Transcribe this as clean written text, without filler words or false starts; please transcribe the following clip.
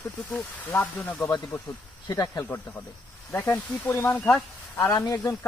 কতটুকু লাভজনক গবাদি পশু সেটা খেয়াল করতে হবে। দেখেন কি পরিমাণ ঘাস। আর আমি একজন